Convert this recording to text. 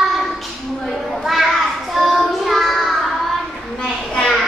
Mười quả trâu tròn. Mẹ gà.